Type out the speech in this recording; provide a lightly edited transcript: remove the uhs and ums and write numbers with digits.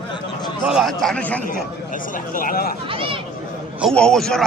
لا لا انت إحنا شلون هو شو.